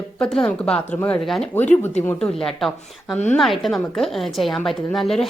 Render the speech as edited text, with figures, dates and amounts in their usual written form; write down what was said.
എളുപ്പത്തിൽ നമുക്ക് ബാത്റൂം കഴുകാൻ ഒരു ബുദ്ധിമുട്ടും ഇല്ല കേട്ടോ. നന്നായിട്ട് നമുക്ക് ചെയ്യാൻ പറ്റുന്നത് നല്ലൊരു.